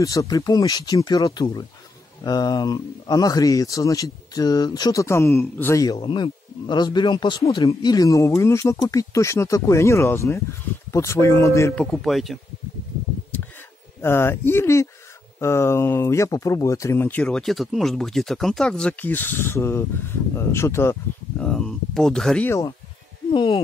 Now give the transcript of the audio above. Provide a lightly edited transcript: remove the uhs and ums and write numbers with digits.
При помощи температуры. Она греется, значит, что-то там заело. Мы разберем, посмотрим. Или новую нужно купить, точно такой, они разные. Под свою модель покупайте. Или я попробую отремонтировать этот. Может быть, где-то контакт закис, что-то подгорело. Ну,